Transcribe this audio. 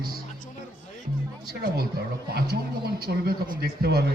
সেটা বলতে পারবো না। পাচন যখন চলবে তখন দেখতে পাবে।